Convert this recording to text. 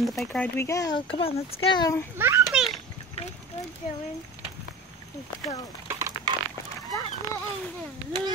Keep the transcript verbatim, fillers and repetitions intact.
The bike ride we go. Come on, let's go. Mommy! Let's go, Dylan. Let's go. Start the engine.